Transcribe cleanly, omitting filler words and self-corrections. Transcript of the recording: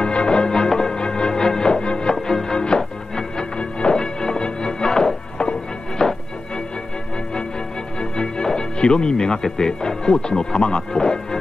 ヒロミめがけてコーチの球が飛ぶ。